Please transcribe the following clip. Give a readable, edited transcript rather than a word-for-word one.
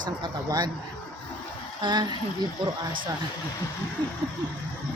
Ng katawan. Ah, hindi puro asa.